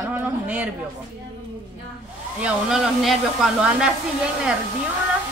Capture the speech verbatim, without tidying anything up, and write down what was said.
No, los nervios, po. Y a uno los nervios, cuando anda así bien nerviosa.